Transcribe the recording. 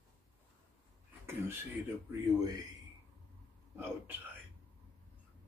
You can see the freeway outside.